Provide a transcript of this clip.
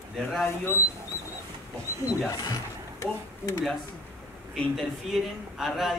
De radios oscuras, oscuras, que interfieren a radios.